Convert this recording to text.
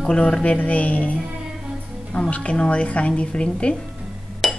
Color verde, vamos, que no deja indiferente.